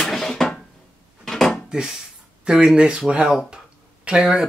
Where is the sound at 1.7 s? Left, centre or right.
Centre.